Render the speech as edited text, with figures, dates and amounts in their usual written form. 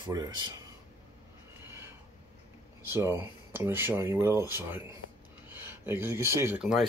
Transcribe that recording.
For this. So I'm just showing you what it looks like. As you can see, it's a nice.